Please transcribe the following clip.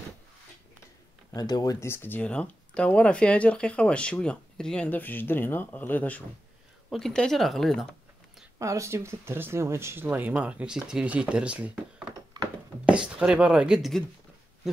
هذا هو ال disque ديالها، حتى هو راه فيها هادي رقيقه واحد شوية، هي عندها في الجدر هنا غليظة شوية، ولكن حتى هادي راه غليظة. ما عرفتش تيقول تهرس ليهم هادشي، والله ما عرفت كيف تيتهرس ليه. ال disque تقريبا راه قد قد.